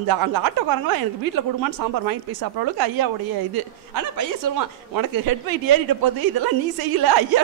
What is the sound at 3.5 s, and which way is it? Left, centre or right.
Speech, right.